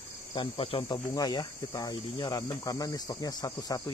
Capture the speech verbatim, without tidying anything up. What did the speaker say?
Tanpa contoh bunga ya, kita I D-nya random karena ini stoknya satu-satu.